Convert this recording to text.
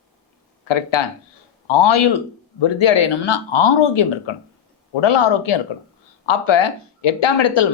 கரெக்டா? ஆயுள் விருத்தி அடையணும்னா ஆரோக்கியம் இருக்கணும், உடல் ஆரோக்கியம் இருக்கணும். அப்போ 8ஆம் இடத்தில்.